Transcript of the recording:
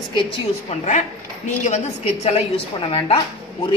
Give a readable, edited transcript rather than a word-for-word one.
Sketch use பண்ணுறேன். நீங்கள் வந்து ஸ்கெட்செல்லாம் யூஸ் பண்ண வேண்டாம். ஒரே